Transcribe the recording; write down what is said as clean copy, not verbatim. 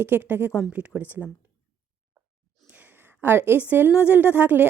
এই কেকটাকে কমপ্লিট করেছিলাম। আর এই সেল নজেলটা থাকলে।